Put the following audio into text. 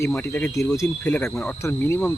এই মাটিটাকে দীর্ঘদিন ফেলে রাখবেন, অর্থাৎ মিনিমাম।